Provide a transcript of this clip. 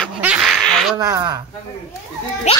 好了啦。